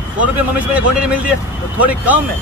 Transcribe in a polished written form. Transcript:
100 रुपये मम्मी से क्वान्टिटी मिलती है तो थोड़ी कम है।